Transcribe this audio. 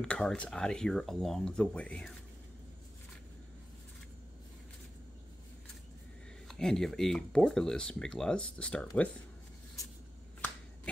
Cards out of here along the way. And you have a borderless Migloz to start with.